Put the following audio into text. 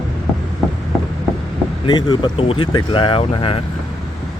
นี่คือประตูที่ติดแล้วนะฮะ